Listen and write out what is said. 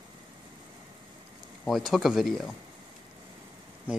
Well, I took a video.